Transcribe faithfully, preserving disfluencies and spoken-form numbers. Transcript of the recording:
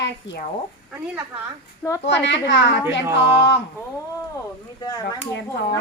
เขียว อันนี้เหรอคะ รถ ตัวนั้นเอ่อเทียนทอง โอ้ มีแต่ ดอกเทียนทอง